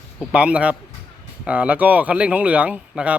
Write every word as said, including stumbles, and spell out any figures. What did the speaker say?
ลูกปั๊มนะครับ อ่าแล้วก็คันเร่งทองเหลืองนะครับ